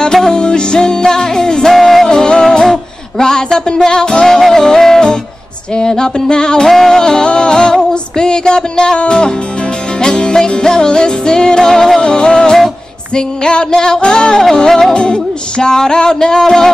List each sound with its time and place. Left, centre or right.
0.0 s music: centre
1.8 s music: centre
2.0 s music: centre
4.3 s music: centre
6.7 s music: centre